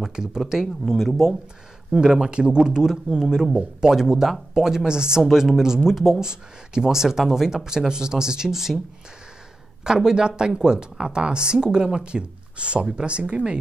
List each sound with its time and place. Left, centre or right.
0.0 s speech: centre
0.4 s speech: centre
1.9 s speech: right; by 6.2 s centre
6.2 s speech: centre
9.8 s speech: centre